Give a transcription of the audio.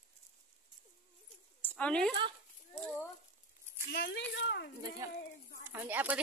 Ani? Ani apa?